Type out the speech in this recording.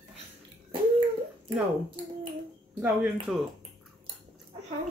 No. Go get into it. I'm hungry.